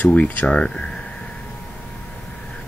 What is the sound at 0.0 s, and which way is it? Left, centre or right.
Speech, left.